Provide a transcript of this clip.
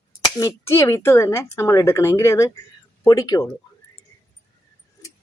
മിറ്റിയ വിത്ത് തന്നെ നമ്മൾ എടുക്കണം, എങ്കിലേ അത് പൊടിക്കുകയുള്ളൂ.